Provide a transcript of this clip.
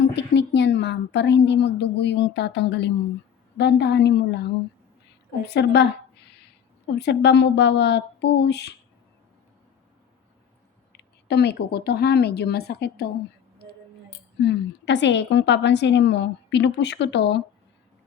Ang technique niyan, ma'am, para hindi magdugo yung tatanggalin mo. Dahan-dahanin mo lang. Obserba. Obserba mo bawat push. Ito may kuko to ha, medyo masakit to. Meron nga yan. Kasi kung papansinin mo, pinupush ko to.